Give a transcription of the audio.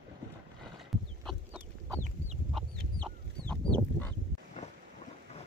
(no speech)